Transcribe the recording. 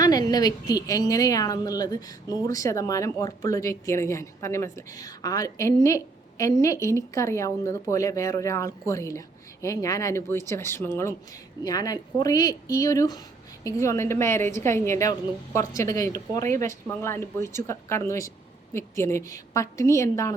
ഞാൻ എന്ന വ്യക്തി എങ്ങനെയാണെന്നുള്ളത് 100% ഉറപ്പുള്ളൊരു വ്യക്തിയാണ് ഞാൻ. പറഞ്ഞ മനസ്സിലായി. എന്നെ എനിക്കറിയാവുന്നത് പോലെ വേറൊരാൾക്കും അറിയില്ല. ഞാൻ അനുഭവിച്ച വിഷമങ്ങളും ഞാൻ കുറേ ഈ ഒരു എനിക്ക് തോന്നുന്നു എന്റെ മാരേജ് കഴിഞ്ഞതിന്റെ അവിടുന്ന് കുറച്ചുകൂടെ കഴിഞ്ഞിട്ട് കുറേ വിഷമങ്ങൾ അനുഭവിച്ചു കടന്നു വ്യക്തിയാണ്. പട്ടിണി എന്താണെന്ന്.